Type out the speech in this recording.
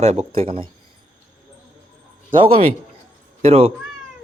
आहे बघतोय का नाही. जाऊ का मी हिरो?